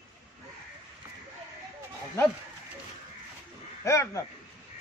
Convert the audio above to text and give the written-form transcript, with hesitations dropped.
Arnab, hey Arnab.